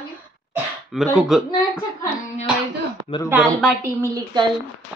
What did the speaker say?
मेरे को कितना अच्छा खाना। वही तो। मेरे को दाल बाटी मिली कल।